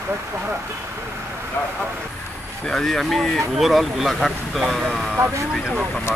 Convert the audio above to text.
আজি আমি অভাৰঅল গোলাঘাট ডিভিজনত আমাৰ।